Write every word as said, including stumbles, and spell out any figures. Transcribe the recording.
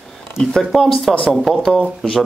I te kłamstwa są po to, żeby